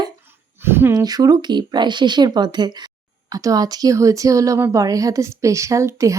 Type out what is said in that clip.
শুরু কি প্রায় শেষের পথে। তো আজকে হয়েছে হলো আমার বরের হাতে স্পেশাল।